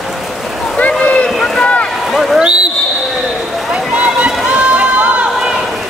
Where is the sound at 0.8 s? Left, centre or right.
Left.